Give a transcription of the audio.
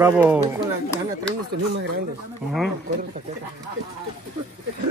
Bravo. Van a traer unos tornillos más grandes. Cuatro paquetes.